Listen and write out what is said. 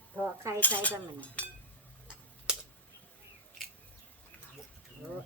ถอกไข่ใส่กันมัน